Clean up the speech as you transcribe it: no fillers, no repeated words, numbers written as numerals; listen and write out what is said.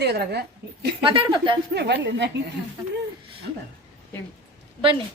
ಅದ್ರಾಗ. ಮಾತಾಡ್ ಮತ್ತ. ಬನ್ನಿ.